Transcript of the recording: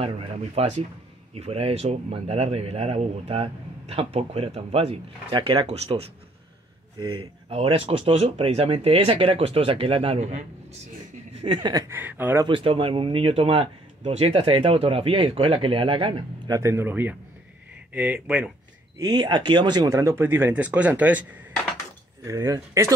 No era muy fácil, y fuera de eso, mandar a revelar a Bogotá tampoco era tan fácil, o sea que era costoso. Ahora es costoso, precisamente esa que era costosa, que es la análoga. Sí. Ahora pues un niño toma 200, 300 fotografías y escoge la que le da la gana, la tecnología. Bueno, y aquí vamos encontrando pues diferentes cosas. Entonces, esto